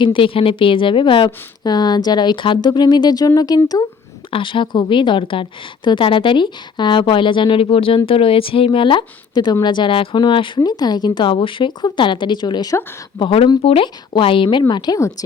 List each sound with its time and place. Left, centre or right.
0.0 s a woman's voice: left
4.4 s a woman's voice: left
9.6 s a woman's voice: left
10.6 s a woman's voice: left
13.1 s a woman's voice: left
14.7 s speech: left